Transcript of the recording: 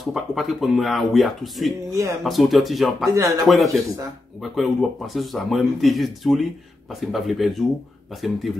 Ou pa t reponn mwen a wi a touswit. Paske ou te yon ti jan pa t kwè nan tèt ou. Ou pa t kwè, ou di w ap panse sou sa. Mwen, m te jis di w li, paske m pa vle pèdi w, paske m te vle.